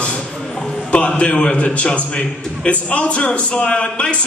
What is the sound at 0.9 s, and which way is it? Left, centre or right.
A man's voice, left.